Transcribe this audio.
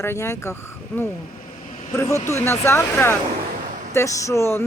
Раняйках, ну, приготуй на завтра те, що.